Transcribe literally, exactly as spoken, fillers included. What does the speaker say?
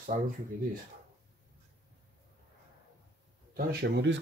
Star Wars ვიყიდი ის. და შემოდის.